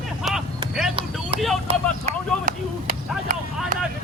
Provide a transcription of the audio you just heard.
ဟာဘယ်သူတူတယောက်တော့မှခေါင်းကျိုးမရှိဘူး။ဒါကြောင့်အာနာ